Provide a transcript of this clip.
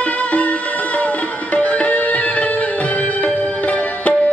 (no speech)